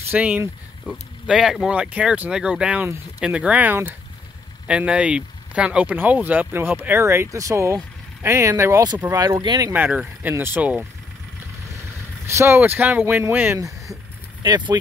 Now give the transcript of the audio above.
Seen, they act more like carrots and they grow down in the ground and they kind of open holes up and will help aerate the soil, and they will also provide organic matter in the soil. So it's kind of a win-win if we